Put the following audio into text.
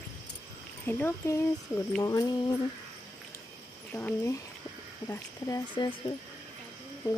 Hello friends, good morning. ତ ଆମେ ରାସ୍ତାରେ ଆସୁ ଆସୁ।